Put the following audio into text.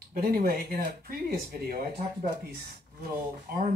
But anyway, in a previous video, I talked about these little arm